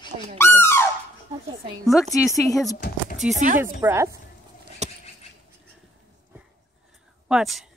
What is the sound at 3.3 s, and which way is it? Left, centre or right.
Speech, right.